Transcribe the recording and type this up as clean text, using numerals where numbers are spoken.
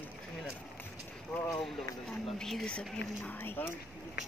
Ang views of your night.